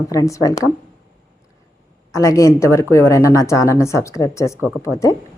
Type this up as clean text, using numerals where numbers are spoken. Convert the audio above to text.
Friends, welcome. అలాగే ఇంతవరకు ఎవరైనా నా ఛానల్ని సబ్స్క్రైబ్ చేసుకోకపోతే